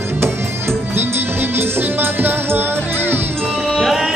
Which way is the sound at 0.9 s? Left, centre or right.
Right.